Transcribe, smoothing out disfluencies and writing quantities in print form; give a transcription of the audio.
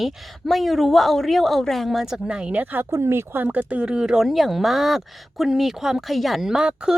ไม่รู้ว่าเอาเรี่ยวเอาแรงมาจากไหนนะคะ คุณมีความกระตือรือร้นอย่างมาก คุณมีความขยันมากขึ้น